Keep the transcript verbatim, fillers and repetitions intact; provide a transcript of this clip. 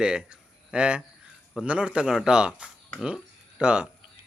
ഏ ഒന്നെണ്ണം എടുത്തേക്കണം കേട്ടോ. കേട്ടോ.